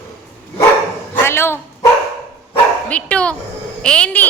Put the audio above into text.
Hello bit, ఏంది?